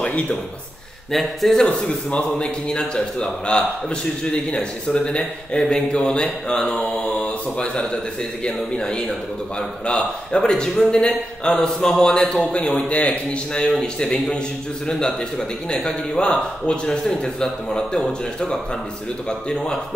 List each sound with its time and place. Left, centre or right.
0.0 s a man's voice: left
1.1 s speech: centre
1.6 s a man's voice: centre